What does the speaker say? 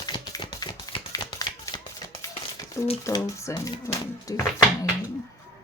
2025.